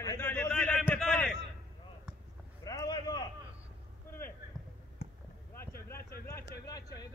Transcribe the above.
Dalje, dalje, ajmo dalje. Bravo, Edo! Prve. Vraćaj, vraćaj, vraćaj, vraćaj.